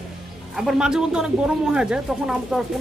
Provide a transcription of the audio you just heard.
আবার মাঝে মধ্যে অনেক গরমও হয়ে যায়, তখন আমার কোনো।